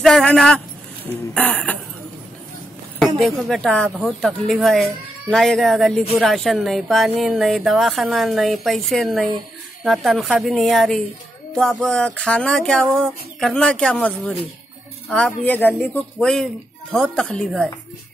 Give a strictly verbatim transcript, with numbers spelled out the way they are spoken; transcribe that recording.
है ना। देखो बेटा, बहुत तकलीफ है ना, ये गली को राशन नहीं, पानी नहीं, दवाखाना नहीं, पैसे नहीं, ना तनख्वाह भी नहीं आ रही, तो अब खाना क्या, वो करना क्या, मजबूरी। आप ये गली को कोई बहुत तकलीफ है।